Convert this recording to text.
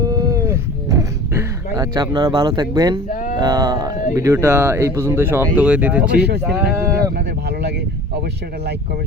আচ্ছা, আপনারা ভালো থাকবেন। ভিডিওটা এই পর্যন্ত সমাপ্ত করে দিতেছি। অবশ্যই ছেলেটা যদি আপনাদের ভালো লাগে অবশ্যই একটা লাইক কমেন্ট।